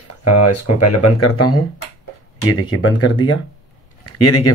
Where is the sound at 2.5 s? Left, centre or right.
Left.